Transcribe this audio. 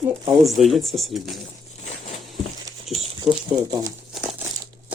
Ну, але здається, срібною. Чи коштує там?